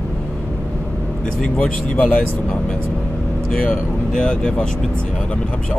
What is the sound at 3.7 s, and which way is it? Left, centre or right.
Speech, centre.